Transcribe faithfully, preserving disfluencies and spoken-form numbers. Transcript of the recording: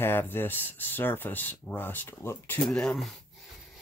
Have this surface rust look to them.